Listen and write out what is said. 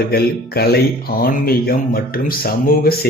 கலை, ஆன்மீகம் மற்றும் சமூக.